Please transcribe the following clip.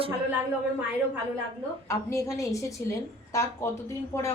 ভালো লাগলো, আমার মায়েরও ভালো লাগলো। আপনি এখানে এসেছিলেন, তার কতদিন পরে?